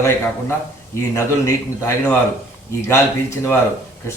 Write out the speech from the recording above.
కాకుండా ఈ నదుల నీటిని తాగిన వారు, ఈ గాలి పీల్చిన వారు.